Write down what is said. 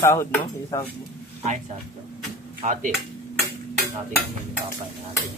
Sahod mo? Yung sahod mo? Ay, sakto. Hati. Hati kami ni Papa. Hati.